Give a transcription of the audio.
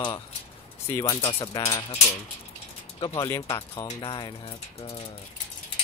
4 วันต่อสัปดาห์ครับผม ก็พอเลี้ยงปากท้องได้นะครับ ก็